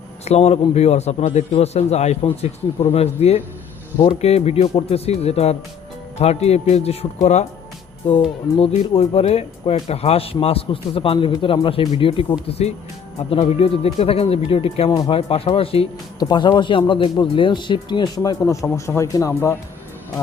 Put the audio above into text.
আসসালামু আলাইকুম ভিউয়ার্স, আপনারা দেখতে পাচ্ছেন যে iPhone 16 pro max দিয়ে 4K video করতেছি, যেটার 30 FPS দিয়ে শ্যুট করা। তো নদীর ওই পারে কয়েকটা হাঁস মাছ খুঁজতেছে পানির ভিতরে, আমরা সেই ভিডিওটি করতেছি। আপনারা ভিডিওটি দেখতে থাকেন যে ভিডিওটি কেমন হয়। পাশাপাশি আমরা দেখব লেন্স শিফটিংয়ের সময় কোনো সমস্যা হয় কিনা। আমরা